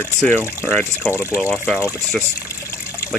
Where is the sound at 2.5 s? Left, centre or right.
Left.